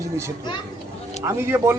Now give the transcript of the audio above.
নিষেধ করবে। আমি যে বললাম।